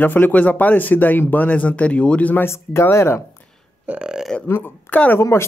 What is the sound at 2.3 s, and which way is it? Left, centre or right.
Speech, left.